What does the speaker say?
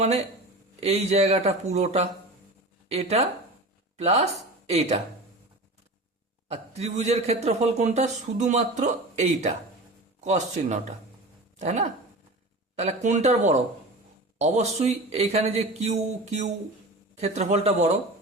মানে এই জায়গাটা পুরোটা, এটা প্লাস এইটা। আর ত্রিভুজের ক্ষেত্রফল কোনটা? শুধুমাত্র এইটা, কস চিহ্নটা, তাই না? তাহলে কোনটার বড়? অবশ্যই এইখানে যে কিউ কিউ ক্ষেত্রফলটা বড়।